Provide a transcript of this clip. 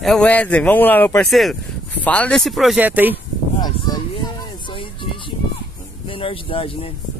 É o Wesley, vamos lá, meu parceiro. Fala desse projeto aí. Ah, isso aí é sonho de menor de idade, né?